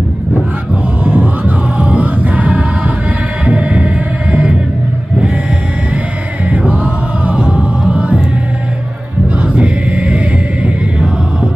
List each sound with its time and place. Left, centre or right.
1.0 s music: centre
6.5 s music: centre
9.4 s a sound: centre